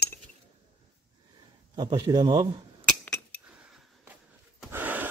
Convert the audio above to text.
A pastilha nova.